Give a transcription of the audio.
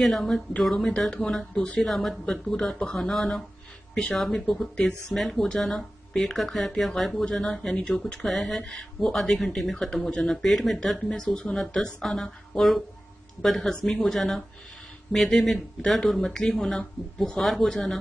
अलामत जोड़ों में दर्द होना, दूसरी अलामत बदबूदार पखाना आना, पेशाब में बहुत तेज़ स्मेल हो जाना, पेट का खाया पिया गायब हो जाना, यानी जो कुछ खाया है वो आधे घंटे में ख़त्म हो जाना, पेट में दर्द महसूस होना, दस्त आना और बदहज़मी हो जाना, मैदे में दर्द और मतली होना, बुखार हो जाना।